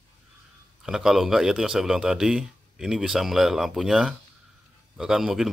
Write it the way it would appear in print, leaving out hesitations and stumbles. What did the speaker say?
Karena kalau enggak, ya itu yang saya bilang tadi, ini bisa meleleh lampunya, bahkan mungkin.